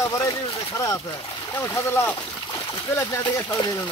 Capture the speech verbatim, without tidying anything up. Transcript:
খারাপ আছে কেমন সাজালাম, প্লেট না দেখে সাজালো।